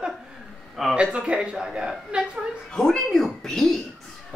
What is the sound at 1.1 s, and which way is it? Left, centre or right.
Speech, centre.